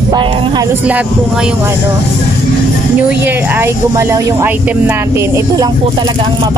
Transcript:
Parang halos lahat po ngayong New Year ay gumalaw yung item natin. Ito lang po talaga ang